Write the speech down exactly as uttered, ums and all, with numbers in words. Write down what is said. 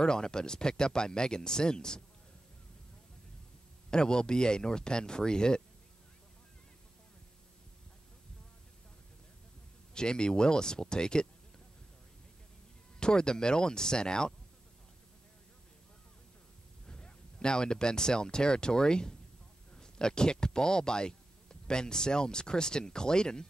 On it, but it's picked up by Megan Sins. And it will be a North Penn free hit. Jamie Willis will take it toward the middle and sent out. Now into Bensalem territory. A kicked ball by Bensalem's Kristen Clayton.